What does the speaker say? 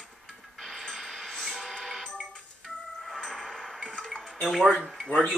And where do you